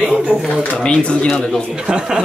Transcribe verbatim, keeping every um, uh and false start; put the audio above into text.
メイン続きなんでどうぞ。